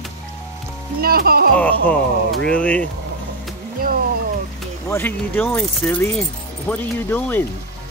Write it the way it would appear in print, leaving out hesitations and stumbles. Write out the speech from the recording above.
No. Oh, really? No. What are you doing, silly? What are you doing?